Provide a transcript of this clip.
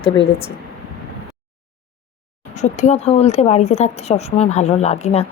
পেরেছি। সত্যি কথা বলতে বাড়িতে থাকতে সবসময় ভালো লাগে না।